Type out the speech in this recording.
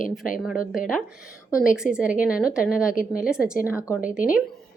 ಏನು ಫ್ರೈ ಮಾಡೋದು ಬೇಡ. ಒಂದು ಮಿಕ್ಸಿ ಜಾರಿಗೆ ನಾನು ತಣ್ಣಗಾಗಿದ ಮೇಲೆ ಸಜ್ಜೆನ ಹಾಕ್ಕೊಂಡಿದ್ದೀನಿ.